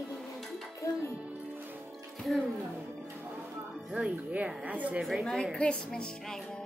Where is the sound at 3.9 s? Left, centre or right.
Right.